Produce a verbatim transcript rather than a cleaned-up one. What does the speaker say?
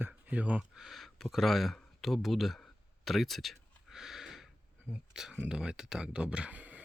Його по краю, то буде тридцять. От, давайте так, добре.